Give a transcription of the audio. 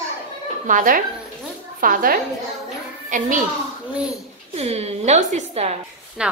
Mother, father, and me. Me. No sister.